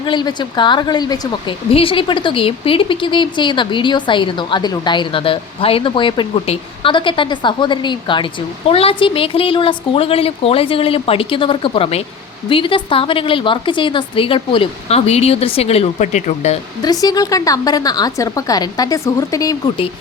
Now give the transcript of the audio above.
വെച്ചും കാറുകളിൽ വെച്ചുമൊക്കെ ഭീഷണിപ്പെടുത്തുകയും പീഡിപ്പിക്കുകയും ചെയ്യുന്ന വീഡിയോസ് ആയിരുന്നു അതിലുണ്ടായിരുന്നത്. ഭയന്നുപോയ പെൺകുട്ടി അതൊക്കെ തന്റെ സഹോദരനെയും കാണിച്ചു. പൊള്ളാച്ചി മേഖലയിലുള്ള സ്കൂളുകളിലും കോളേജുകളിലും പഠിക്കുന്നവർക്ക് പുറമെ വിവിധ സ്ഥാപനങ്ങളിൽ വർക്ക് ചെയ്യുന്ന സ്ത്രീകൾ പോലും ആ വീഡിയോ ദൃശ്യങ്ങളിൽ ഉൾപ്പെട്ടിട്ടുണ്ട്. ദൃശ്യങ്ങൾ കണ്ട് അമ്പരന്ന ആ ചെറുപ്പക്കാരൻ തന്റെ സുഹൃത്തിനെയും കൂട്ടി